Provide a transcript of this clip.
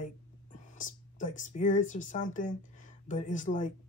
Like spirits or something, but it's like